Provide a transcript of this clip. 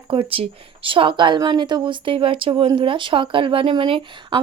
করছি। সকাল মানে তো বুঝতেই পারছো বন্ধুরা, সকাল মানে মানে।